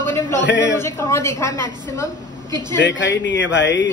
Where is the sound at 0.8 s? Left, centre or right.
Centre.